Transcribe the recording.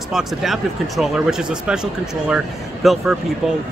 Xbox Adaptive Controller, which is a special controller built for people.